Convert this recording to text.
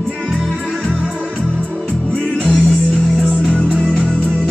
Now, relax.